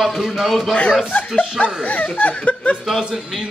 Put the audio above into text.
Who knows, but rest assured, this doesn't mean